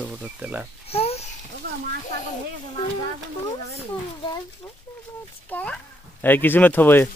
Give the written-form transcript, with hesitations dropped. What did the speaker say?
এই কিছু মে থবো।